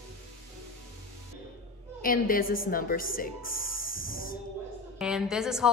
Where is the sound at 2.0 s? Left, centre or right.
Left.